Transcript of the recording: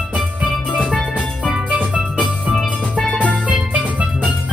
(no speech)